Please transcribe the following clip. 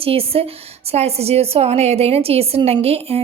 Cheese slice ചീസോ അങ്ങനെ ഏതെങ്കിലും cheese ഉണ്ടെങ്കിൽ.